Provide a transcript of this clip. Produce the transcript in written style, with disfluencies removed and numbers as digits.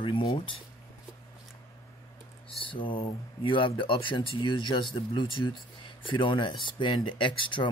Remote. So you have the option to use just the Bluetooth if you don't want to spend extra